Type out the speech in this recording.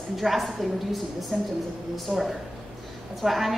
And drastically reducing the symptoms of the disorder. That's why I'm